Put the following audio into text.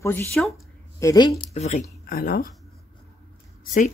Proposition, elle est vraie. Alors, c'est.